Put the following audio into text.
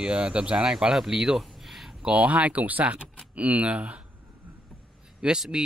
Tầm giá này quá là hợp lý rồi. Có hai cổng sạc USB.